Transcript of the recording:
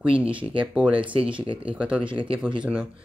15 che è pole, il 16 e il 14 che è TFO ci sono.